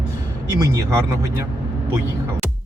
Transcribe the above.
І мені гарного дня. Поїхали!